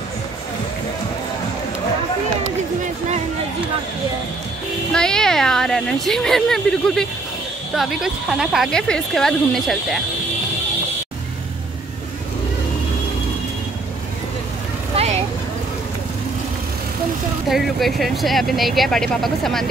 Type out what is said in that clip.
काफी है जिसमें इतना एनर्जी बाकी है। नहीं है यार एनर्जी मेरे में बिल्कुल भी। तो अभी कुछ खाना खा के फिर इसके बाद घूमने चलते हैं। बाय। थर्ड लोकेशन से अभी नहीं गए, बड़े पापा को सामान।